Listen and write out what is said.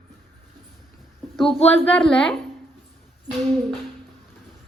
तू उपवास धरलाय?